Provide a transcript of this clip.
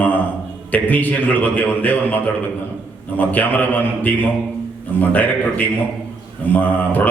ಟೆಕ್ನಿಷಿಯನ್ಗಳ ಬಗ್ಗೆ ಒಂದೇ ಒಂದು ಮಾತಾಡ್ಬೇಕು ನಾನು. ನಮ್ಮ ಕ್ಯಾಮ್ರಾಮನ್ ಟೀಮು, ನಮ್ಮ ಡೈರೆಕ್ಟರ್ ಟೀಮು, ನಮ್ಮ.